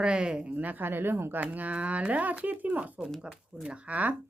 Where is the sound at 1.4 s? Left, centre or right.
Right.